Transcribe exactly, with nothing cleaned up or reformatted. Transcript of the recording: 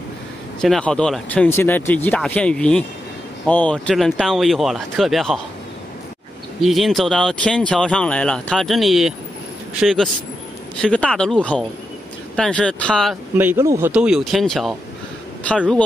现在好多了，趁现在这一大片云，哦，这能耽误一会儿了，特别好。已经走到天桥上来了，它这里是一个是一个大的路口，但是它每个路口都有天桥，它如果。